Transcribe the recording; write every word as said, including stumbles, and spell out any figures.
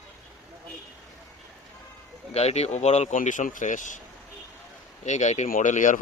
গাড়িটি overall condition fresh. এই গাড়িটির মডেল ইয়ার।